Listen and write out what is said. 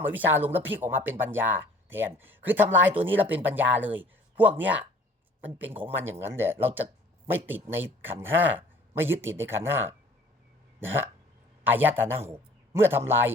อวิชชาลงแล้วพลิกออกมาเป็นปัญญาแทน คือทำลายตัวนี้แล้วเป็นปัญญาเลย พวกเนี้ย มันเป็นของมันอย่างนั้นแหละเราจะไม่ติดในขันธ์ห้าไม่ยึดติดในขันธ์ห้า นะฮะ อายตนะหกเมื่อทำลาย